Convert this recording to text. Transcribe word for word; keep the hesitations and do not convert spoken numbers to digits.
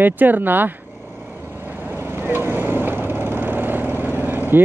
ನೇಚರ್ನ.